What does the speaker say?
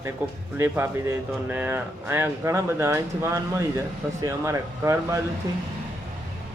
ને કોઈક લીફ આપી દે તો. ને અહીંયા ઘણા બધા અહીંથી વાહન મળી જાય. પછી અમારે ઘર બાજુથી.